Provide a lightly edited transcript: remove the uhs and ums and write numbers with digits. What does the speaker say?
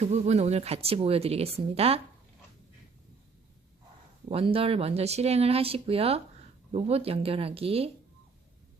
그 부분 오늘 같이 보여드리겠습니다. 원더를 먼저 실행을 하시고요. 로봇 연결하기.